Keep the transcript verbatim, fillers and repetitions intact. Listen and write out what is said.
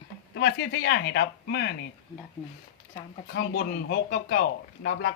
แต่ว่าเสียทยาให้ดับมานี่ ดับหนึ่ง สามกับ ข้างบนหกกับเก้าดับหลัก